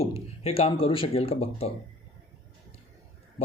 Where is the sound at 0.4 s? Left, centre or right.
Left.